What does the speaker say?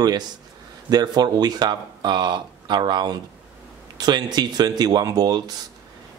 Therefore, we have around 20-21 volts.